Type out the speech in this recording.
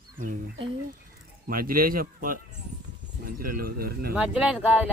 మధ్యలో చెప్ప, మధ్యలో లేవు. మధ్యలో కాదు.